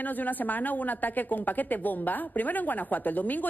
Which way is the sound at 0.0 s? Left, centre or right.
Left.